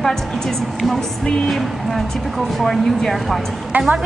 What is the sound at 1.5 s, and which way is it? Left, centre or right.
A woman's voice, centre.